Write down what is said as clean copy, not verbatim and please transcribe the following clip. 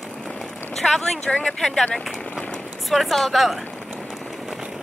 Traveling during a pandemic. That's what it's all about.